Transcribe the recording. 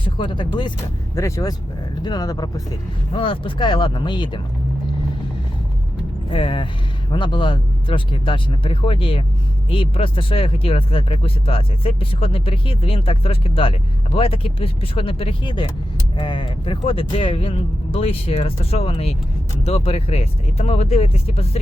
Пішоходу так близько. До речі, ось людину треба пропустити. Ну, вона нас пускає, ладно, ми їдемо. Вона була трошки далі на переході. І просто що я хотів розказати про яку ситуацію. Цей пішохідний перехід, він так трошки далі. А бувають такі пішохідні переходи, де він ближче розташований до перехрестя. І тому ви дивитесь, типу,